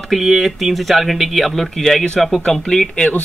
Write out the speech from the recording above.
आपके लिए 3 से 4 घंटे की अपलोड की जाएगी। इसमें आपको कंप्लीट उस